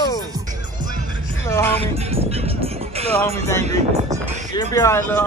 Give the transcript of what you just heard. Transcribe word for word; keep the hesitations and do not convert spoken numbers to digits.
Little homie. Little homie's angry. You're gonna be all right, little